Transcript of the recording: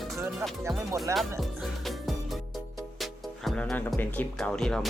คืนครับยังไม่หมดแล้วครับเนี่ย ครับแล้วนั่นก็เป็นคลิปเก่าที่เรา